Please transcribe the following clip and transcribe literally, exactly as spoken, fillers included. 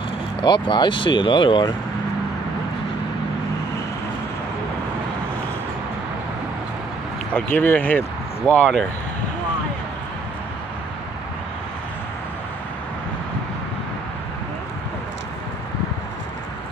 Oh, I see another one. I'll give you a hint. Water. Water.